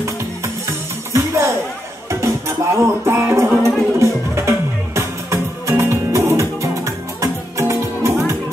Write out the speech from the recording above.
Sílẹ̀ bàbá wọn ká mọ́.